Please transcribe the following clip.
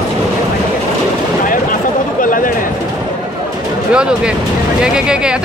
Tyre आसा तो उखल्ला तेणें. यो तूं घे घे घे घे घे.